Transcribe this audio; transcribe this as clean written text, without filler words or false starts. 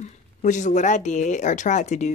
Which is what I did or tried to do.